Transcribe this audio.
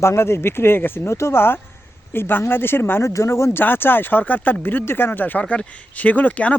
বাংলাদেশ বিক্রি হয়ে গেছে। নতুবা এই বাংলাদেশের মানুষ জনগণ যা চায় সরকার তার বিরুদ্ধে কেন চায়? সরকার সেগুলো কেন?